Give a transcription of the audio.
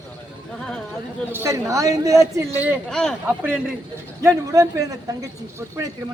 சரி, நான் இருந்ததாச்சும் இல்லையே அப்படி என்று என் உடன் பிறந்த தங்கச்சி பொற்பனை திருமணம்.